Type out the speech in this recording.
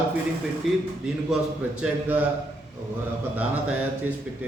Feeding పెట్టి దీనికోసం ప్రత్యేకంగా ఒక దానా తయారు చేసి పెట్టే.